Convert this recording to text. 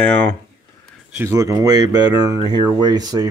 Now, she's looking way better under here, way safer.